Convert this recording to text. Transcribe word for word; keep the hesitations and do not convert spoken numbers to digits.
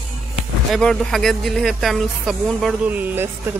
اهي برضو حاجات دي اللي هي بتعمل الصابون برضو الاستخدام.